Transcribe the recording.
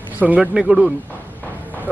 संघटनेकडून.